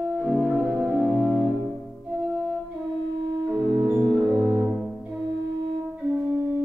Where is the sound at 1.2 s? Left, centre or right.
Left.